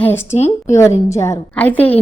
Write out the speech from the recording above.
Hasting వివరించారు. అయితే.